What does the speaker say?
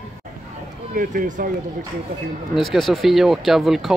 Jag blev tillsagd att de fick sluta filma. Nu ska Sofia åka vulkan.